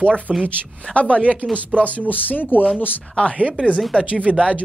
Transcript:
Forfleet, avalia que nos próximos 5 anos a representatividade